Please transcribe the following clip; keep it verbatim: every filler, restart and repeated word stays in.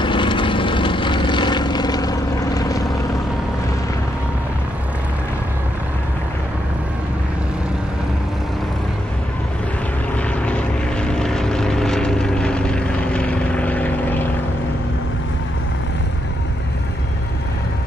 (no speech)